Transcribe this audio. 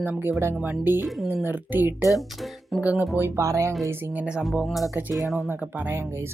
നമുക്കിവിടെ അങ്ങ് വണ്ടി ഇങ്ങ് നിർത്തിയിട്ട് നമുക്കങ്ങ് പോയി പറയാം ഗൈസ്, ഇങ്ങനെ സംഭവങ്ങളൊക്കെ ചെയ്യണമെന്നൊക്കെ പറയാം ഗൈസ്.